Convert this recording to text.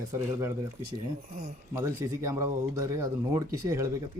ಹೆಸರು ಹೇಳಬೇಡ್ದ್ರಿ ಕಿಸಿ. ಮೊದಲು CC camera ಹೌದಾ ರೀ, ಅದು ನೋಡಿ ಕಿಸಿ ಹೇಳ್ಬೇಕಂತ.